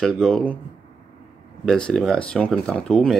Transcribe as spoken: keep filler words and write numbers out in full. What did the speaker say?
Goal. Belle célébration comme tantôt, mais.